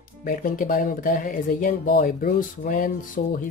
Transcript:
Batman के बारे में बताया है, as a young boy Bruce Wayne saw his